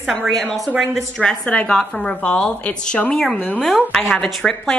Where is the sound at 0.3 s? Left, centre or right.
Centre.